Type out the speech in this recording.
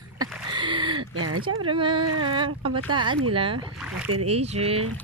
Yan, syempre mga kabataan nila, mga teenager.